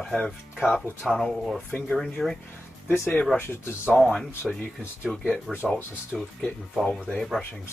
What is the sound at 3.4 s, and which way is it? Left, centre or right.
Speech, left.